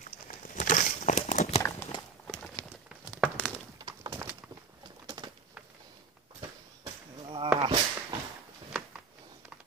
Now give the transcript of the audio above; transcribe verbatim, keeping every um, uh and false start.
Ah.